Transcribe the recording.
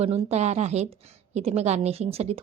बनवून तयार आहेत. इथे मी गार्निशिंगसाठी.